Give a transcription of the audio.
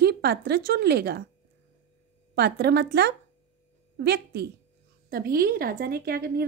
पात्र चुन लेगा। पात्र मतलब व्यक्ति। तभी राजा ने क्या।